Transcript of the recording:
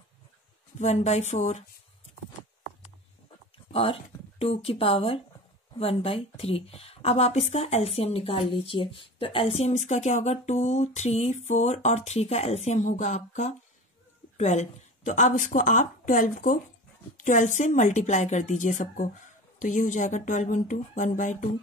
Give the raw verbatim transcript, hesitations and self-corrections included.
one by four और to की power one by three. अब आप इसका L C M निकाल लीजिए। तो L C M इसका क्या होगा, to three four और थ्री का L C M होगा आपका ट्वेल्व। तो अब इसको आप ट्वेल्व को ट्वेल्व से मल्टीप्लाई कर दीजिए सबको, तो ये हो जाएगा twelve into one by two.